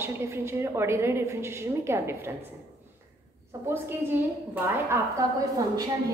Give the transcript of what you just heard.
Differentiation, ordinary differentiation में क्या difference है? सपोज कीजिए y आपका कोई फंक्शन है।